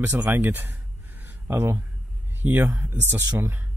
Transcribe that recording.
Bisschen reingeht. Also hier ist das schon.